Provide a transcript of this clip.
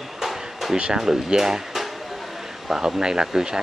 Cư xá Lự Gia, và hôm nay là cư xá.